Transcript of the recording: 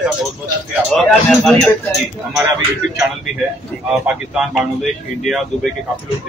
बहुत बहुत शुक्रिया आपका। जी, हमारा अभी यूट्यूब चैनल भी है। पाकिस्तान, बांग्लादेश, इंडिया, दुबई के काफी लोग।